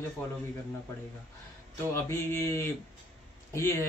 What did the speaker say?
Follow भी करना पड़ेगा। तो अभी ये है।